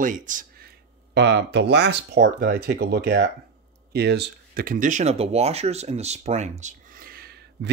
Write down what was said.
Plates. The last part that I take a look at is the condition of the washers and the springs.